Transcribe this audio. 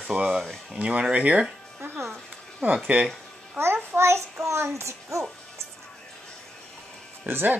Butterfly. And you want it right here? Uh-huh. Okay. Butterflies go on scoops. Is that